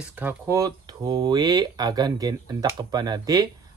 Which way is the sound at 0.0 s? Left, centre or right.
Centre.